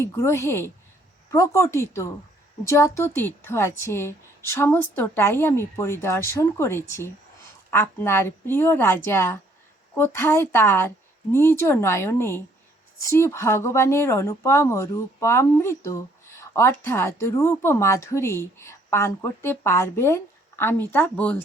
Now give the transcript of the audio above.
গ্রহে প্রকটিত যত তীর্থ আছে সমস্তটাই আমি পরিদর্শন করেছি। আপনার প্রিয় রাজা কোথায় তার নিজ নয়নে শ্রী ভগবানের অনুপম রূপামৃত অর্থাৎ রূপ মাধুরী পান করতে পারবেন, আমি তা বলতে।